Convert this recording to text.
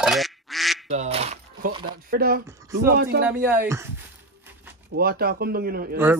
Yeah. Cut that. Brother, the water. Something in my eye. Water come down, you know. All right.